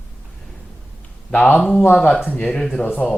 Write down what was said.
나무와 같은 예를 들어서.